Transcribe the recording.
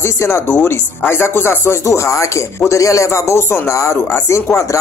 E senadores. As acusações do hacker poderiam levar Bolsonaro a se enquadrar.